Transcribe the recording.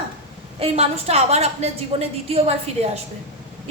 এই মানুষটা আবার আপনার জীবনে দ্বিতীয়বার ফিরে আসবে।